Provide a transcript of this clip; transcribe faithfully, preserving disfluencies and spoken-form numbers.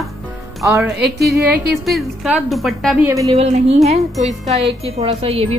और एक चीज़ ये है कि इस पर इसका दुपट्टा भी अवेलेबल नहीं है, तो इसका एक ये थोड़ा सा ये भी।